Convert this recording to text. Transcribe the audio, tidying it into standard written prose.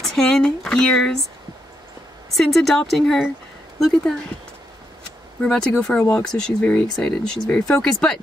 10 years since adopting her. Look at that. We're about to go for a walk, so she's very excited and she's very focused, but